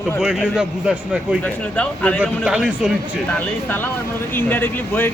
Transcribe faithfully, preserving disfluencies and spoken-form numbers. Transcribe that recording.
তো বয়ে গেলে যা বুঝা শোনা কই শুনে দাও, আর এটা মনে তালি চলিচ্ছে। তাহলেই চালাও, আর মনে ইনডাইরেক্টলি বয়ে।